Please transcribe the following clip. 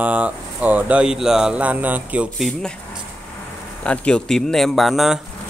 Ở đây là lan kiều tím này. Lan kiều tím này em bán.